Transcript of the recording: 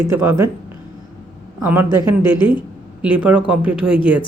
দেখতে পাবেন। আমার দেখেন ডেলি ক্লিপারও কমপ্লিট হয়ে গিয়েছে।